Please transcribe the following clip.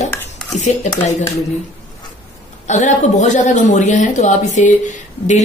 इसे अप्लाई कर लूंगी। अगर आपको बहुत ज्यादा घमौरियां हैं तो आप इसे डेली।